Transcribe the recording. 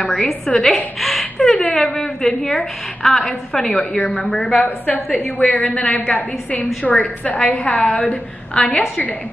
Memories to the day I moved in here. It's funny what you remember about stuff that you wear, and then I've got these same shorts that I had on yesterday.